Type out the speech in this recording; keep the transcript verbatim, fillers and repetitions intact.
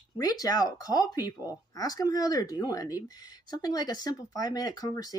Reach out, call people, ask them how they're doing. Even something like a simple five-minute conversation.